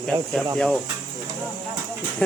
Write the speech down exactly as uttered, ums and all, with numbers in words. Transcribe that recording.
แป๊บเดียว.